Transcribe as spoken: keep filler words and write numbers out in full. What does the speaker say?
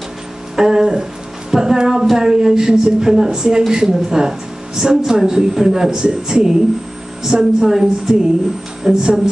Uh, but there are variations in pronunciation of that. Sometimes we pronounce it T, sometimes D, and sometimes